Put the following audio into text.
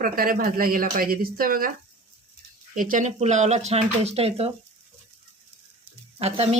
प्रकारे भाजला गेला पाहिजे. दिसतोय बघा, याच्याने पुलावला छान टेस्ट येतो. आता मी